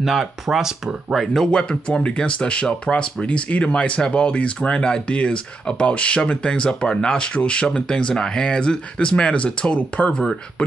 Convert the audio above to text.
Not prosper, right? No weapon formed against us shall prosper. These Edomites have all these grand ideas about shoving things up our nostrils, shoving things in our hands. This man is a total pervert, but